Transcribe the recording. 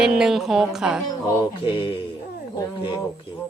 เป็น16ค่ะ โอเค โอเค โอเค